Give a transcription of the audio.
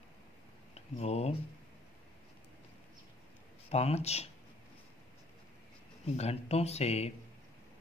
वो 5 घंटों से।